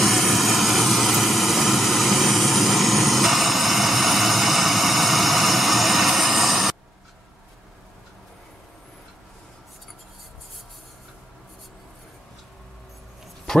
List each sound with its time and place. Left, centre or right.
0.0 s vehicle: centre